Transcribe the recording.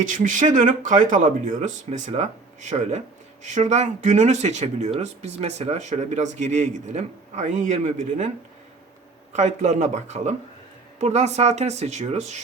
Geçmişe dönüp kayıt alabiliyoruz. Mesela şöyle. Şuradan gününü seçebiliyoruz. Biz mesela şöyle biraz geriye gidelim. Ayın 21'inin kayıtlarına bakalım. Buradan saatini seçiyoruz.